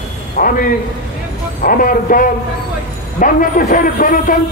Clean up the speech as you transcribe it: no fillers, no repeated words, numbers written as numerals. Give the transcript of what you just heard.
আমি আমার দল বাংলাদেশের গণতন্ত্র।